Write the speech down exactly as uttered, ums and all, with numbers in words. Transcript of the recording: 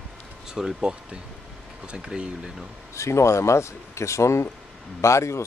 Sobre el poste. Qué cosa increíble, ¿no? Sí, no, además que son varios los